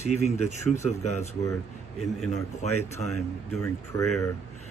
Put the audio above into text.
Receiving the truth of God's word in our quiet time during prayer.